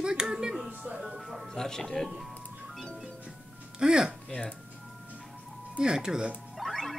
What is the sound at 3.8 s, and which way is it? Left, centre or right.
Speech, centre.